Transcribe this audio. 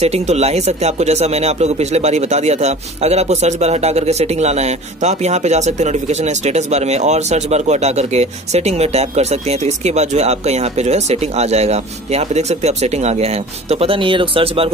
Setting तो ला ही सकते हैं। आपको जैसा मैंने आप लोगों को पिछले बार ही बता दिया था, अगर आपको सर्च बार हटा करके सेटिंग लाना है तो आप यहाँ पे जा सकते हैं notification status bar में और सर्च बार को हटा करके सेटिंग में टैप कर सकते हैं। तो इसके बाद जो है आपका यहाँ पे जो है सेटिंग आ जाएगा। यहाँ पे देख सकते हैं आप सेटिंग आ गया है। तो पता नहीं ये लोग सर्च बार को